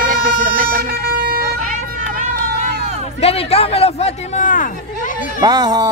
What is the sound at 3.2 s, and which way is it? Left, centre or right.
Speech, left.